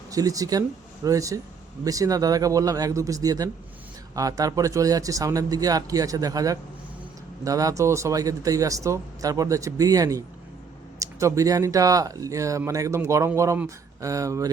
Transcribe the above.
Chilli chicken রয়েছে, বেশি না, দাদাকে বললাম 1-2 পিস দিয়ে দেন। আর তারপরে চলে যাচ্ছি সামনের দিকে, আর কি আছে দেখা যাক। দাদা তো সবাইকে দিতেই ব্যস্ত। তারপর দেখছি বিরিয়ানি। তো বিরিয়ানিটা মানে একদম গরম গরম।